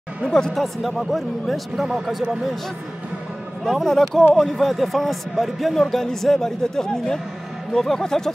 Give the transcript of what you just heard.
Nubwo tutatsinda amagori menshi, mbwa ama occasions aba menshi. Urabona ko au niveau ya défense bari bien organisé, bari déterminé. Novuga ko atari.